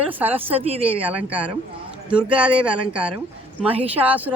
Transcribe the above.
సరస్వతీదేవి అలంకారం, దుర్గాదేవి అలంకారం, మహిషాసుర.